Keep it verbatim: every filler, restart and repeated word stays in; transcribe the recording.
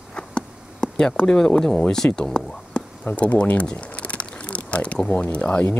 いや、これはでも美味しいと思うわ。ごぼう人参。はい、ごぼう人参。あ、いい匂